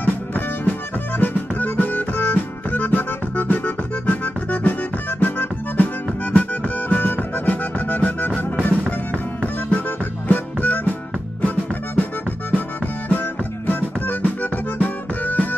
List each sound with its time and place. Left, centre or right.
0.0 s music: left
5.2 s accordion: left
6.2 s music: left